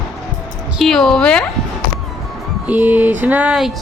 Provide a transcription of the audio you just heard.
কি হবে? এ শোনাই।